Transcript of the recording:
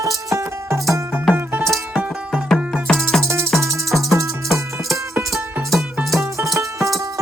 (no speech)